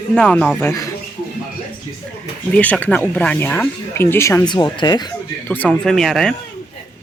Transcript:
Neonowych. Wieszak na ubrania 50 zł. Tu są wymiary.